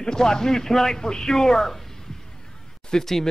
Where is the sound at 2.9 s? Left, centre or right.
Left.